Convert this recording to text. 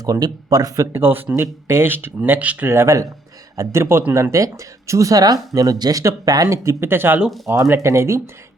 పర్ఫెక్ట్గా వస్తుంది. Taste next level అద్దరిపోతుంది అంతే. చూసారా, నేను జస్ట్ ప్యాన్ని తిప్పితే చాలు ఆమ్లెట్ అనేది.